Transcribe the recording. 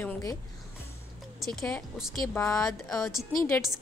होंगे, ठीक है। उसके बाद जितनी डेड।